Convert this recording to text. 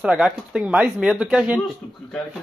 Estragar que tu tem mais medo que a gente. Justo, porque o cara que